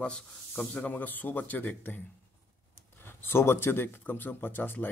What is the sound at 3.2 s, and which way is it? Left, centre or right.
Speech, left.